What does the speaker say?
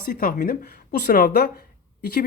Tahminim bu sınavda